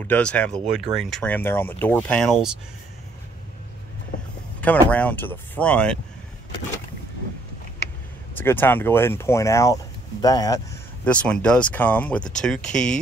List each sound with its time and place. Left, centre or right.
0.0 s speech: centre
4.8 s speech: centre
8.4 s speech: centre
11.1 s speech: centre